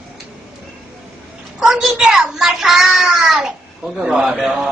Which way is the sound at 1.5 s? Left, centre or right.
Centre.